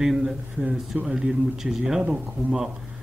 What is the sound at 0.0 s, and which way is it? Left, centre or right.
Speech, centre.